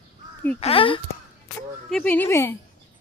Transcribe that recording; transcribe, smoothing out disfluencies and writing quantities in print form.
কি কি কে নিবে?